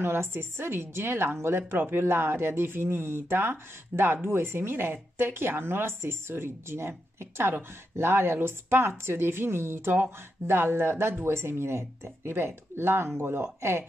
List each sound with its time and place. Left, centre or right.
0.0 s speech: right